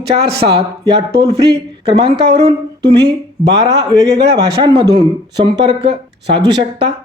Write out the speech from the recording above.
47 या toll free क्रमांकावरून तुम्ही 12 वेगवेगळ्या भाषांमधून संपर्क साधू शकता.